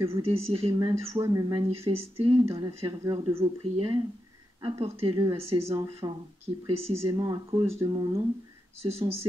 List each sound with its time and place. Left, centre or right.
0.0 s speech: centre